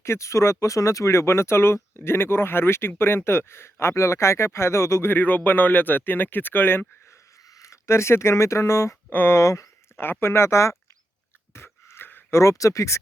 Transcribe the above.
नक्कीच सुरुवातपासूनच व्हिडिओ बनत चालू, जेणेकरून हार्वेस्टिंगपर्यंत आपल्याला काय काय फायदा होतो घरी रोप बनवल्याचा ते नक्कीच कळेल. तर शेतकरी मित्रांनो, आपण आता रोपचं फिक्स.